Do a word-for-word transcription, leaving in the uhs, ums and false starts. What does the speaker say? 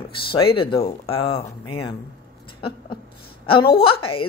I'm excited though. Oh man. I don't know why.